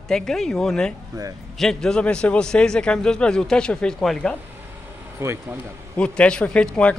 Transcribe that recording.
Até ganhou, né? É. Gente, Deus abençoe vocês. EKM2 Brasil. O teste foi feito com ar ligado? Foi, com ar ligado. O teste foi feito com ar.